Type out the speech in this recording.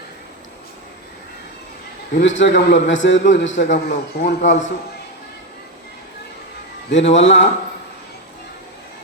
ఇన్స్టాగ్రామ్లో మెసేజ్లు, ఇన్స్టాగ్రామ్లో ఫోన్ కాల్స్, దీనివల్ల.